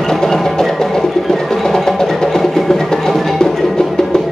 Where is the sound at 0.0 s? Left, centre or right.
Centre.